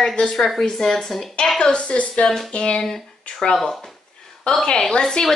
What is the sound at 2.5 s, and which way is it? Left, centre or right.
A woman's voice, centre.